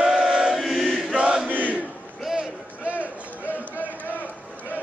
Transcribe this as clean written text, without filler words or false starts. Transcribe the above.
Αμερικάνοι!